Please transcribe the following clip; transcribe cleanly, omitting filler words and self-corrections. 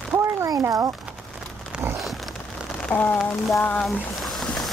Pouring rain out. And